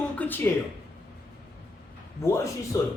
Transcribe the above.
끝이에요. 뭐 할 수 있어요?